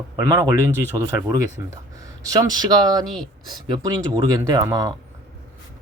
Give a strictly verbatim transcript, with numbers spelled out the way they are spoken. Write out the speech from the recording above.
얼마나 걸리는지 저도 잘 모르겠습니다. 시험 시간이 몇 분인지 모르겠는데 아마.